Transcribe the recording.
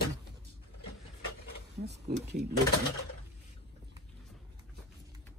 Let's go keep looking.